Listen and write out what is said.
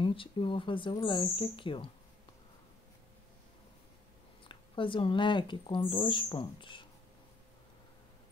E vou fazer o leque aqui, ó. Fazer um leque com 2 pontos.